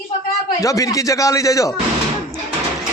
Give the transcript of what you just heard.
જો ફિરકી ચકા લઈ જજો.